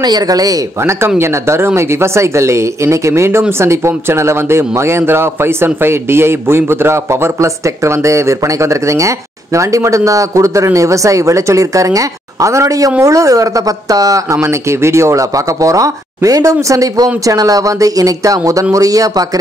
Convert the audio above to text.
நேயர்களே வணக்கம். என தருமை விவசாயிகளே, இன்னைக்கு மீண்டும் சந்திப்போம் சேனலை வந்து Mahindra 575 DI Bhoomiputra power plus tractor வந்து விற்பனைக்கு வந்திருக்குதுங்க. இந்த வண்டி மட்டும்தான் கொடுத்துருன்னு விவசாயி விலை சொல்லியிருக்காருங்க. அதனுடைய முழு விவரத்தை பத்தா நம்ம இன்னைக்கு வீடியோவில் பார்க்க போறோம். மீண்டும் சந்திப்போம் சேனலை வந்து இன்னைக்கு தான் முதன்முறையாக பார்க்குற.